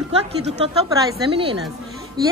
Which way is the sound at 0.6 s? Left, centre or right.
Centre.